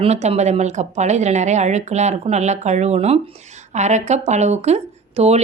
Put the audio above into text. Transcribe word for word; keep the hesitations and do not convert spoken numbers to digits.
இரநூத்தம்பது எம்எல் கப்பால். இதில் நிறைய அழுக்கெலாம் இருக்கும், நல்லா கழுவணும். அரை கப் அளவுக்கு தோல்.